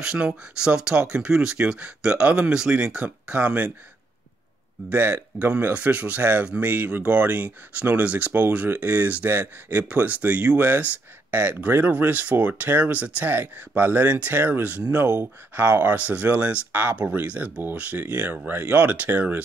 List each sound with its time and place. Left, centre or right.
0.0 s speech: centre
4.8 s speech: right